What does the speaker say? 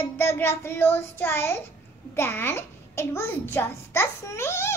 The Gruffalo's child. Then it was just a snake.